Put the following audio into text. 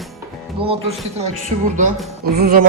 Bu motosikletin aküsü burada. Uzun zaman